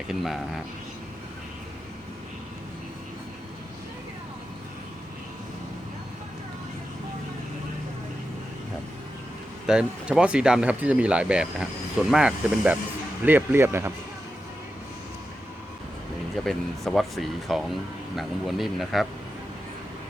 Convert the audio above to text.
ขึ้นมาฮะ ครับ แต่เฉพาะสีดำนะครับที่จะมีหลายแบบนะฮะส่วนมากจะเป็นแบบเรียบๆนะครับ นี่จะเป็นสวอตสีของหนังวัวนิ่มนะครับ